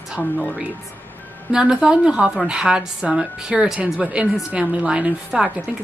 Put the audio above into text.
Autumnal Reads. Now, Nathaniel Hawthorne had some Puritans within his family line. In fact, I think